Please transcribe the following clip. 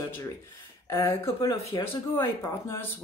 Surgery. A couple of years ago, I partnered